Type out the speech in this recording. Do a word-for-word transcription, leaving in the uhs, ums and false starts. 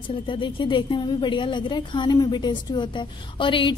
अच्छा लगता है। देखिए देखने में भी बढ़िया लग रहा है, खाने में भी टेस्टी होता है। और एट।